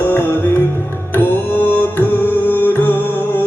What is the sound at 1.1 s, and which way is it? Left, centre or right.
Music, left.